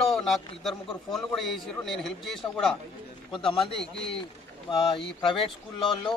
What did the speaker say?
నాకు ఇద్దరు ముగ్గురు ఫోన్లు కూడా చేసిర్రు. నేను హెల్ప్ చేసినా కూడా కొంతమందికి ఈ ప్రైవేట్ స్కూళ్ళల్లో.